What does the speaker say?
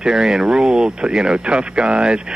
Rule, you know, tough guys.